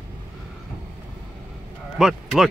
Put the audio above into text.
But look.